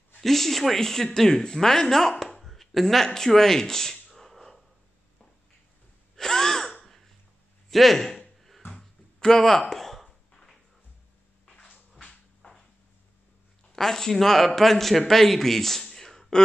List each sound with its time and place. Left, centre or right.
0.2 s speech: centre
6.1 s gasp: centre
7.7 s speech: centre
8.4 s bouncing: centre
8.7 s a sound: centre
13.7 s speech: centre